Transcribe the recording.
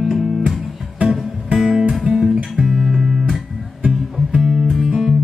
(no speech)